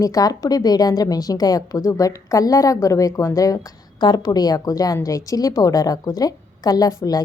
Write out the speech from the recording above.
ಖಾರ ಪುಡಿ ಬೇಡ ಅಂದರೆ ಮೆಣಸಿನ್ಕಾಯಿ ಹಾಕ್ಬೋದು, ಬಟ್ ಕಲ್ಲರಾಗಿ ಬರಬೇಕು ಅಂದರೆ ಖಾರ ಪುಡಿ ಹಾಕಿದ್ರೆ, ಅಂದರೆ ಚಿಲ್ಲಿ ಪೌಡರ್ ಹಾಕಿದ್ರೆ ಕಲರ್ಫುಲ್ಲಾಗಿ.